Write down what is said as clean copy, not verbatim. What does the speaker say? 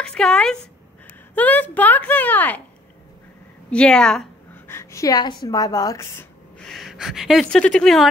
Guys, look at this box I got. Yeah, it's my box. It's technically.